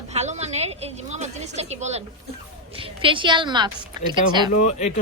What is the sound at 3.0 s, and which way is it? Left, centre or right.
A woman's voice, centre.